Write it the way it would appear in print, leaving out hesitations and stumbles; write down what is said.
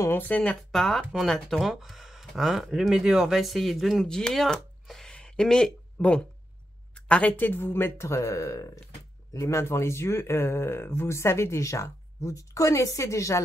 On s'énerve pas, on attend. Hein. Le Médéor va essayer de nous dire. Mais bon, arrêtez de vous mettre les mains devant les yeux. Vous savez déjà, vous connaissez déjà.